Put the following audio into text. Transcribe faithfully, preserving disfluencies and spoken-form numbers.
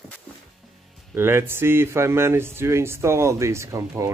Let's see if I manage to install these components.